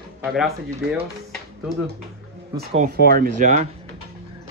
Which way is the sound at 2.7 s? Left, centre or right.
Right.